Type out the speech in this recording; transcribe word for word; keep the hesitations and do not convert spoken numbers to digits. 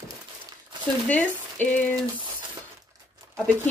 So this is a bikini.